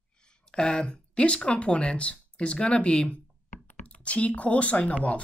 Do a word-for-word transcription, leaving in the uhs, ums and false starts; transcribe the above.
Uh, this component is gonna be t cosine of alpha.